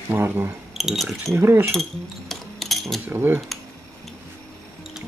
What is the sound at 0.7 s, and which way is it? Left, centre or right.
Speech, centre.